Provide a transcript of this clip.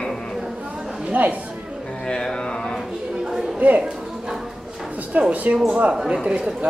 いないし。で、そしたら教え子が売れてる人って。